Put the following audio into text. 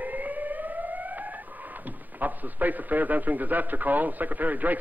Office of Space Affairs answering disaster call. Secretary Drake.